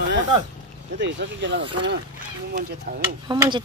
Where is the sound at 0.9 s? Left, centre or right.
Right.